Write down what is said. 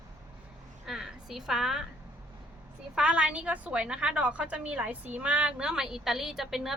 สีฟ้า สีฟ้าลายนี้ก็สวยนะคะ ดอกเขาจะมีหลายสีมาก เนื้อไหมอิตาลีจะเป็นเนื้อ